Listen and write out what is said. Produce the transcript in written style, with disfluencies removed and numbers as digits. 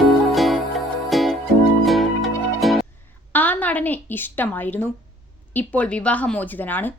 ആ നടനെ ഇഷ്ടമായിരുന്നു. ഇപ്പോൾ വിവാഹമോചിതനാണ്.